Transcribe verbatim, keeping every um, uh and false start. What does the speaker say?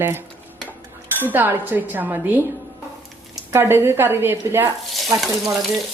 ഇത് താളിച്ചൊഴിച്ചാൽ മതി. കടുക്, കറിവേപ്പില, വറ്റൽമുളക്.